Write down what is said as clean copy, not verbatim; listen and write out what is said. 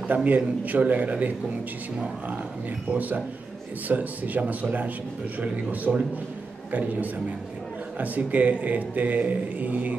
También yo le agradezco muchísimo a mi esposa, se llama Solange, pero yo le digo Sol cariñosamente. Así que, y